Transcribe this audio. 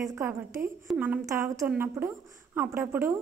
కాబట్టి మనం తాగుతున్నప్పుడు అప్పుడప్పుడు.